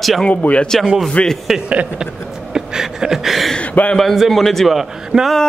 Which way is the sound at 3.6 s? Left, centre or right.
Left.